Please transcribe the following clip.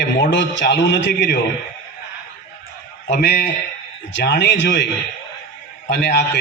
મોડો ચાલુ નથી કર્યો, અમે જાણી જોઈ અને આ.